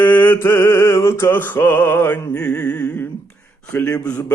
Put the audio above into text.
В коханні, хліб.